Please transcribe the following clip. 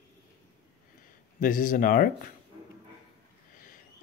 This is an arc.